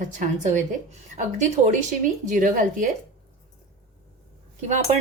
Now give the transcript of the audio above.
छान चव येते. अगदी थोडीशी मी जिरं घालतीये किंवा आपण.